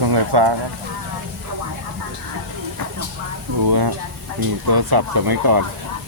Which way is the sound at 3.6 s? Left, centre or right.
Right.